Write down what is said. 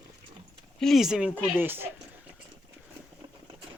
Лізе він кудись.